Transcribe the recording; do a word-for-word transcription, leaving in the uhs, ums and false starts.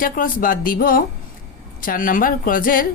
Clause বাদ দিব চার নাম্বার ক্লজের।